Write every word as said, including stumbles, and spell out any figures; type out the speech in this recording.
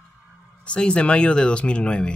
seis de mayo de dos mil nueve.